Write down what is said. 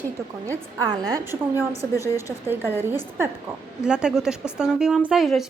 Dzisiaj to koniec, ale przypomniałam sobie, że jeszcze w tej galerii jest Pepco. Dlatego też postanowiłam zajrzeć.